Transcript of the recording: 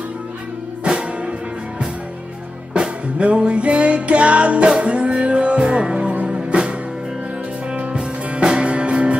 You know we ain't got nothing at all.